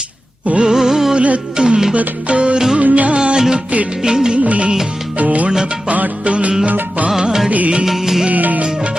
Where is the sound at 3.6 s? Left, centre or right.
Right.